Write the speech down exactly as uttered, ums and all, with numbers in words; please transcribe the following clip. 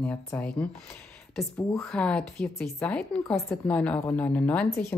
Näher zeigen. Das Buch hat vierzig Seiten, kostet neun Euro neunundneunzig.